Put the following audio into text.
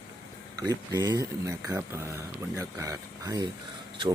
คลิปนี้นะครับบรรยากาศให้ชม